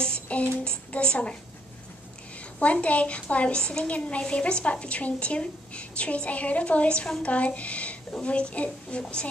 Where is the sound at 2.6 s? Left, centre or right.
Left.